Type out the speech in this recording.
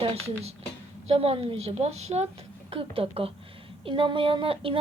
Dersiniz. Zamanımızı başlat. 40 dakika. İnanmayana.